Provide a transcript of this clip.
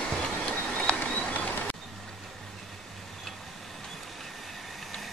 (no speech)